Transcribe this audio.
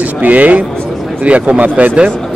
SSPA 3,5.